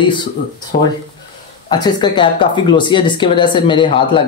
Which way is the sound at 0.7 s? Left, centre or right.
Left.